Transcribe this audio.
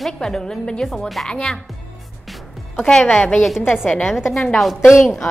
Click vào đường link bên dưới phần mô tả nha. Ok, và bây giờ chúng ta sẽ đến với tính năng đầu tiên ở.